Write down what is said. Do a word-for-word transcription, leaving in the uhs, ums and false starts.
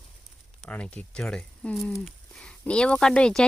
આણે કીક જડે. હમ ને એવોકાડો.